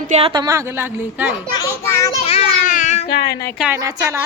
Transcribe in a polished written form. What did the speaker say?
ते आता माग लागले. काय काय नाही, काय नाही, चला.